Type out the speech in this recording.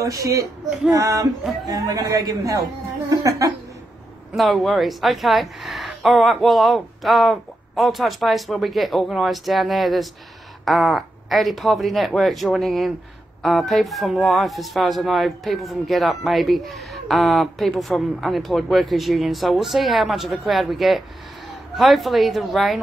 Shit, and we're going to go give them hell. No worries. Okay. All right. Well, I'll touch base when we get organised down there. There's Anti-Poverty Network joining in, people from Life, as far as I know, people from Get Up maybe, people from Unemployed Workers Union. So we'll see how much of a crowd we get. Hopefully the rain